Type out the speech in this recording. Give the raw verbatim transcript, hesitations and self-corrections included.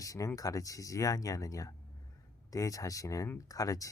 자신은 가르치지 아니하느냐? 네 자신은 가르치지.